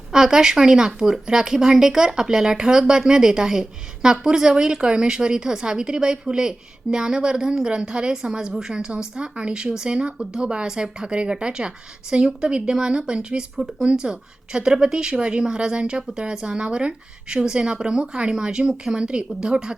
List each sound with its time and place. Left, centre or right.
0.1 s speech: centre